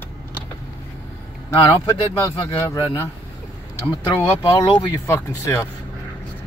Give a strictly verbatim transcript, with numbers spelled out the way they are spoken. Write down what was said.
No, don't put that motherfucker up right now. I'm gonna throw up all over your fucking self.